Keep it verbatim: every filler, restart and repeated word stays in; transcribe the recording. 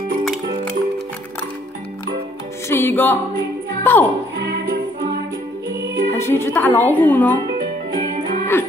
是一个豹，还是一只大老虎呢？嗯。